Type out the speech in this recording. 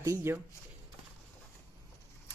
Gatillo.